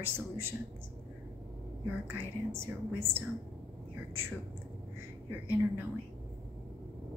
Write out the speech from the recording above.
Solutions, your guidance, your wisdom, your truth, your inner knowing.